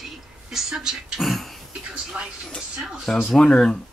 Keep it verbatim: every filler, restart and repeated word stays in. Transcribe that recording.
Is subject to because life itself. So I was wondering.